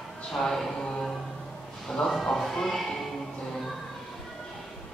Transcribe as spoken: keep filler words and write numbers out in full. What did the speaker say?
Try uh, a lot of food in the.